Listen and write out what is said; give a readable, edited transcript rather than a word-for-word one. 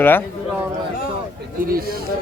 জোড়া? 30।